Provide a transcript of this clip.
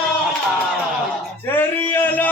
ചെറിയ.